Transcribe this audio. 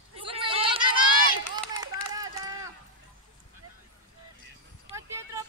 Super, dávaj! Poď, Pietro.